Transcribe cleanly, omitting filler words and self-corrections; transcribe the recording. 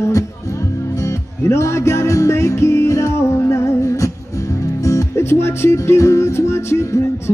You know I gotta make it all night. It's what you do, it's what you bring to.